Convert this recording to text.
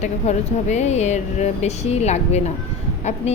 টাকা খরচ হবে, এর বেশি লাগবে না। আপনি।